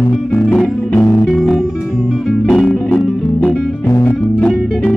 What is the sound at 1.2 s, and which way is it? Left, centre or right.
Music, centre.